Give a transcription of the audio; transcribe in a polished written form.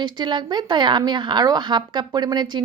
মিষ্টি লাগবে, তাই আমি আরও হাফ কাপ পরিমাণে চিনি।